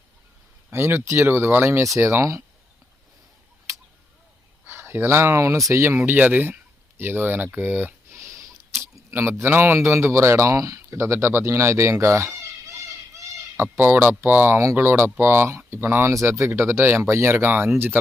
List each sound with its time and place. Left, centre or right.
0.7 s speech: right
4.6 s speech: right
6.0 s speech: right
8.1 s a sound: right
9.4 s speech: right